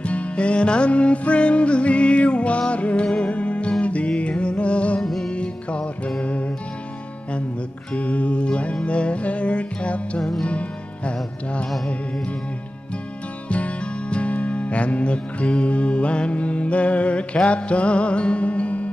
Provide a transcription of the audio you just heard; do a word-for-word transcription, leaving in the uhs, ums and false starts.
In unfriendly water, the enemy caught her, and the crew and their captain have died. And the crew and their captain.